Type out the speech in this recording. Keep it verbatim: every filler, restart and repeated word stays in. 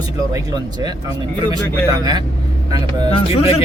ஆப்போசிட்டில் ஒரு வெஹிக்கிள் வந்துச்சு. அவங்க இன்ஃபர்மேஷன் கொடுத்தாங்க. நாங்கள் இப்போ ஸ்பீட் பிரேக்.